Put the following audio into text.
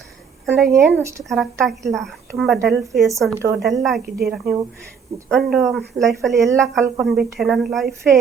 ಅಂದರೆ ಏನು ಅಷ್ಟು ಕರೆಕ್ಟಾಗಿಲ್ಲ, ತುಂಬ ಡಲ್ ಫೇಸ್ ಉಂಟು, ಡಲ್ ಆಗಿದ್ದೀರಾ ನೀವು, ಒಂದು ಲೈಫಲ್ಲಿ ಎಲ್ಲ ಕಳ್ಕೊಂಡ್ಬಿಟ್ಟೆ, ನನ್ನ ಲೈಫೇ.